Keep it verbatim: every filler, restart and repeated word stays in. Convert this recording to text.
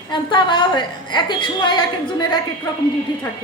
তারা এক এক সময় এক একজনের এক এক রকম ডিউটি থাকে।